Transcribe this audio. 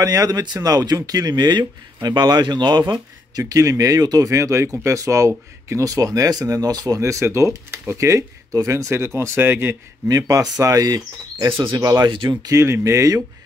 Farinhada medicinal de 1,5 kg, uma embalagem nova de 1,5 kg. Eu tô vendo aí com o pessoal que nos fornece, né, nosso fornecedor, ok? Tô vendo se ele consegue me passar aí essas embalagens de 1,5 kg.